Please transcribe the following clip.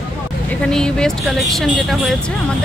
এখানে ই-ওয়েস্ট কালেকশন যেটা হয়েছে আমাদের।